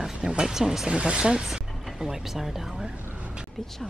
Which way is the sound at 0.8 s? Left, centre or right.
Right.